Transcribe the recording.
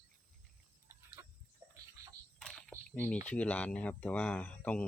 ไม่มีชื่อร้านนะครับ แต่ว่าต้อง